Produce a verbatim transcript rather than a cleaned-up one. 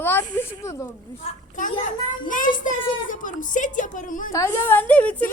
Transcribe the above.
Atmışım da donmuş. Kanka, ne isterseniz yaparım. Set yaparım lan. Kanka ben de bütün